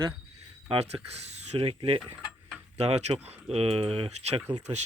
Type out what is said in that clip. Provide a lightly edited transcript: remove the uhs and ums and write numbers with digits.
Artık sürekli daha çok çakıl taşı.